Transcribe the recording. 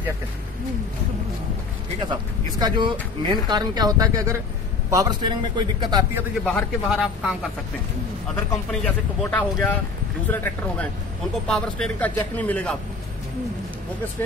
Jack है, ठीक है साहब। इसका जो मेन कारण क्या होता है कि अगर पावर स्टीयरिंग में कोई दिक्कत आती है तो ये बाहर के बाहर आप काम कर सकते हैं। अदर कंपनी जैसे कुबोटा हो गया, दूसरे ट्रैक्टर हो गए, उनको पावर स्टीयरिंग का जैक नहीं मिलेगा आपको, वो।